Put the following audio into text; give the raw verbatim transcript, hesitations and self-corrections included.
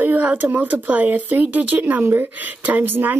You how to multiply a three-digit number times nine.